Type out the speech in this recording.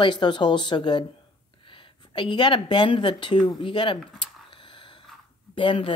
Place those holes so good. You got to bend the tube. You got to bend the